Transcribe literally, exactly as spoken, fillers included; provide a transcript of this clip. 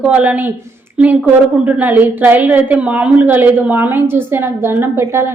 కోవాలని నేను కోరుకుంటున్నాను. ఈ ట్రైలర్ అయితే మామూలుగా లేదు. మామయ్యని చూస్తే నాకు దండం పెట్టాలని.